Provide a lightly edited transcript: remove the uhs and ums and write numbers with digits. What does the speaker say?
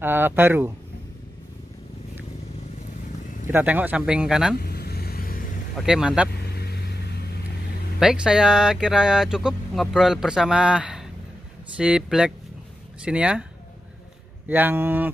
Baru. Kita tengok samping kanan. Oke, mantap. Baik, saya kira cukup ngobrol bersama si Black Xenia yang